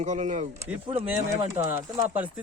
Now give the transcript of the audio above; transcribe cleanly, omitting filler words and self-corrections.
ఇప్పుడు మేమేమంటాం అంటే మా పరిస్థితి.